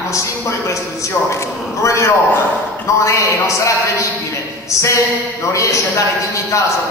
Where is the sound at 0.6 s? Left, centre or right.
Left.